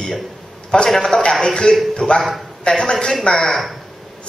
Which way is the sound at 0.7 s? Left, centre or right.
Left.